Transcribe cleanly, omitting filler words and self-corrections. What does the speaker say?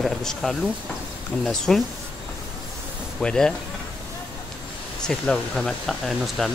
ኦች ካሉ እነሱን ወደ settler ኡ ከመጣ እንወስዳለን።